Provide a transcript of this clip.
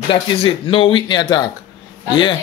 That is it. No Whitney attack. Yeah.